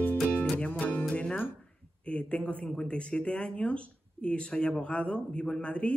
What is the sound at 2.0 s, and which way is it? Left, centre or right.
Speech, left.